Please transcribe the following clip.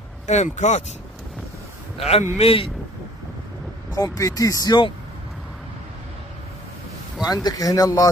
M4 عمي compétition. وعندك هنا.